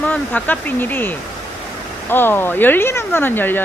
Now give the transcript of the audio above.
바깥 비닐이 열리는 거는 열려요.